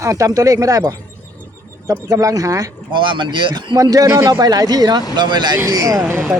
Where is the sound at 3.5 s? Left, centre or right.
Right.